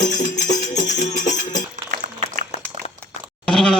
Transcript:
ಎದುರುಗಳ.